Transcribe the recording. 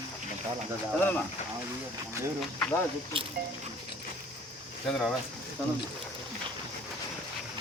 Chandranna. Chandra.